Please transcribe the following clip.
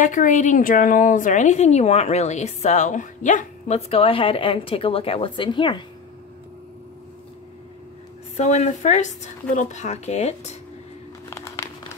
Decorating journals or anything you want really. So yeah, let's go ahead and take a look at what's in here. So in the first little pocket,